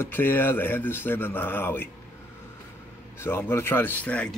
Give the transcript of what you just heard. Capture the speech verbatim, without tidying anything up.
Tear, the Henderson, and the Howie. So I'm gonna try to snag.